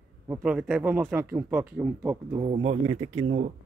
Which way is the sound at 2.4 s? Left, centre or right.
Right.